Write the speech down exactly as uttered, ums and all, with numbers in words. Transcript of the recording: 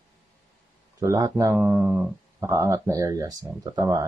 So, lahat ng nakaangat na areas, yan, tatamaan.